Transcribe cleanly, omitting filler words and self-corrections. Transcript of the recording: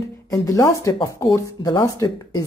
And the last step, of course, the last step is